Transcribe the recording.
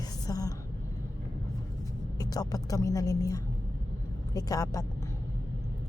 Sa ikaapat kami na linya. Ikaapat.